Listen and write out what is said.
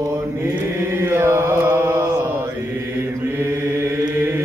Αγωνία.